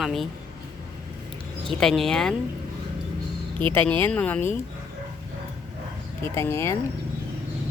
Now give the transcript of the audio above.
Mi. Kita nyo yan? Kita nyo yan, mga mi? Kita nyo yan?